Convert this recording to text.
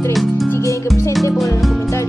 3. Si quieren que presente, pongan en los comentarios.